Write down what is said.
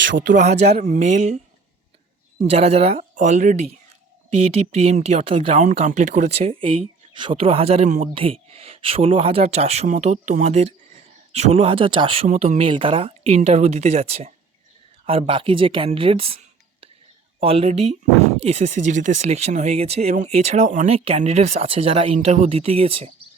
17,000 mail যারা যারা already PET PMT অর্থাৎ গ্রাউন্ড কমপ্লিট করেছে, এই 17,000-এর মধ্যে 16,400 মতো তোমাদের 16,400 মতো মেল তারা ইন্টারভিউ দিতে যাচ্ছে। আর বাকি যে candidates already SSC জিডিতে selection হয়ে গেছে এবং এছাড়াও অনেক ক্যান্ডিডেটস আছে যারা ইন্টারভিউ দিতে গেছে।